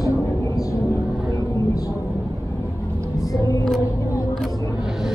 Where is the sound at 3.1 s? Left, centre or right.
Left.